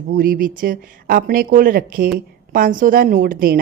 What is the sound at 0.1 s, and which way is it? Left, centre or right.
A woman's voice, right.